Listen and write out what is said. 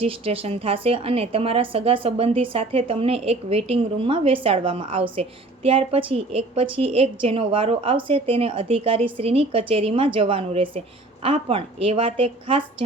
Registration થશે અને તમારા સગા સંબંધી સાથે તમને એક વેઇટિંગ રૂમમાં બેસાડવામાં આવશે. ત્યાર પછી એક પછી એક જેનો વારો આવશે તેને અધિકારીશ્રીની કચેરીમાં જવાનું રહેશે. આ પણ એ વાત એક ખાસ.